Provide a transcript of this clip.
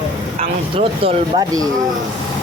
Ang throttle body.